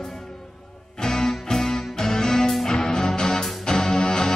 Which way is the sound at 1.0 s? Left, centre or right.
Centre.